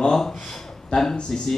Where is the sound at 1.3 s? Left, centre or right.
Centre.